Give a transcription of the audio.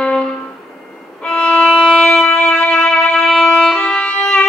(no speech)